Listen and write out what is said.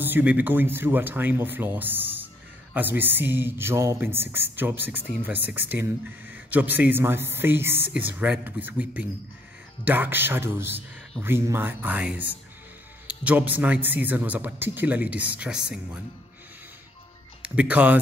You may be going through a time of loss, as we see Job in Job 16 verse 16. Job says, "My face is red with weeping, dark shadows ring my eyes." Job's night season was a particularly distressing one because